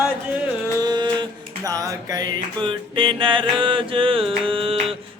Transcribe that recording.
రాజు నాకై పుట్టిన రోజు.